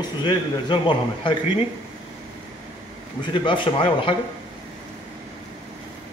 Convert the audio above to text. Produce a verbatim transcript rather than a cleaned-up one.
بصوا زي زي المرهم، حاجة كريمي، مش هتبقى قفشه معايا ولا حاجة.